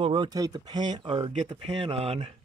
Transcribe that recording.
We'll rotate the pan or get the pan on.